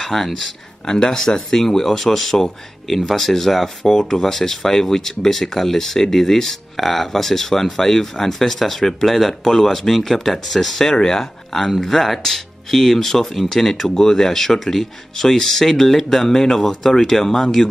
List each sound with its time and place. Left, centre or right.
0.0 s speech: centre